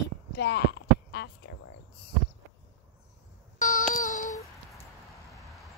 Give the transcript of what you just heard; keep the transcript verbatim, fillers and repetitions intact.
Bad afterwards. Oh.